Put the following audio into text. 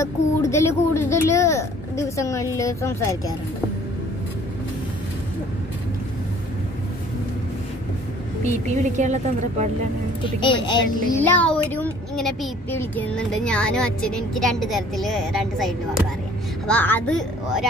കൂടുതൽ കൂടുതൽ ദിവസങ്ങളിൽ സംസാരിക്കാറുണ്ട്. പി പി വിളിക്കാനുള്ള തന്ത്രപ്പാടിലാണ് കുട്ടിക്ക്. എല്ലാവരും ഇങ്ങനെ പി പി വിളിക്കുന്നുണ്ട്. ഞാനും അച്ഛനും എനിക്ക് രണ്ട് തരത്തില് രണ്ട് സൈഡിൽ വാക്കാൻ അറിയാം. അപ്പൊ അത്.